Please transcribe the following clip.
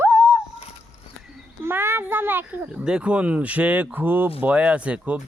দেখুন সে খুব ভয় আছে, খুব।